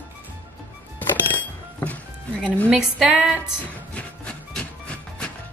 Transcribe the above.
We're gonna mix that.